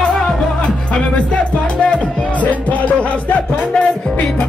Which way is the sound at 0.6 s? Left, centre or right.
Left.